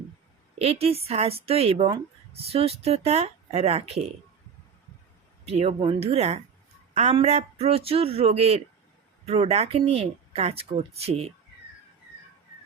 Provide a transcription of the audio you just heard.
এটি স্বাস্থ্য এবং সুস্থতা রাখে। প্রিয় বন্ধুরা, আমরা প্রচুর রোগের প্রোডাক্ট নিয়ে কাজ করছি।